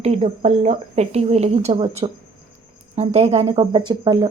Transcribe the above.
డొప్పల్లో పెట్టి వెలిగించవచ్చు. అంతేగాని కొబ్బరి చిప్పల్లో.